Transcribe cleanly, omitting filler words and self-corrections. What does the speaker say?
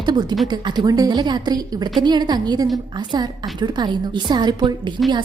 ബുദ്ധിമുട്ട്, അതുകൊണ്ട് ഇന്നലെ രാത്രി ഇവിടെ തന്നെയാണ് തങ്ങിയതെന്നും ആ സാർ അവരോട് പറയുന്നു. ഈ സാർ ഇപ്പോൾ ഡീൻ വ്യാസ്.